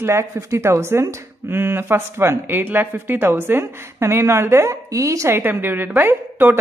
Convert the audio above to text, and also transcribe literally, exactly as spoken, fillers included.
Lakh fifty thousand first one eight lakh fifty thousand ನಾನೇನು ಮಾಡಿದೆ each item divided by total.